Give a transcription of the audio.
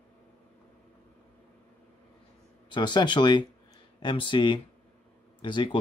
So essentially, MC is equal